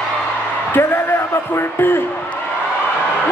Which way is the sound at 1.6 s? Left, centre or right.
Left.